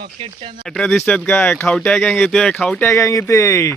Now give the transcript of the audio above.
बॅटऱ्या दिसतात काय? खावट्या गँग येते, खावट्या गँग येते.